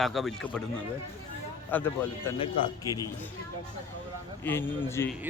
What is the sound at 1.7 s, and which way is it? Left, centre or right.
Speech, centre.